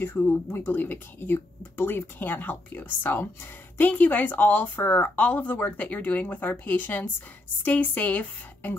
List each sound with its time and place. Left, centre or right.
0.0 s speech: left